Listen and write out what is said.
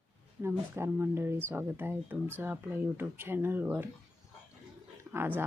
नमस्कार मंडळी, स्वागत आहे तुमचं आपल्या यूट्यूब चॅनलवर. आज.